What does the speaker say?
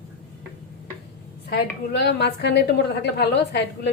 সাইডগুলো মাঝখানে একটু মোটা থাকলে ভালো, সাইডগুলো।